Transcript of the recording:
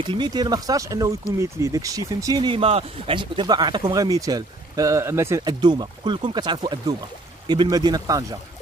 المثلي ما اختارش انه يكون مثلي، داك الشيء فهمتيني. ما دابا أعطيكم غير مثال، مثلا الدومه، كلكم كتعرفوا الدومه ابن مدينة طنجه.